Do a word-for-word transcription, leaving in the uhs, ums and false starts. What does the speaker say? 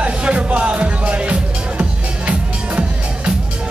Sugar Bob, everybody.